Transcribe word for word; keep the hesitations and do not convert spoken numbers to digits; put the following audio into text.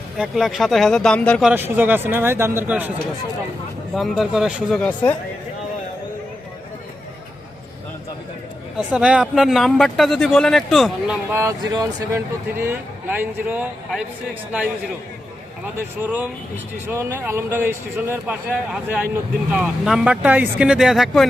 এক লাখ সাতাশ হাজার। দাম দর করার সুযোগ আছে না ভাই? দাম দর করার সুযোগ আছে, দাম দর করার সুযোগ আছে। আচ্ছা ভাই, আপনার নাম্বারটা যদি বলেন একটু। Phone number zero one seven two three nine zero five six nine zero. আমাদের শোরুম স্টেশন, আলমডাঙ্গা স্টেশনের পাশে হাজে আইনুদ্দিন টাওয়ার। নাম্বারটা স্ক্রিনে দেওয়া থাকবে।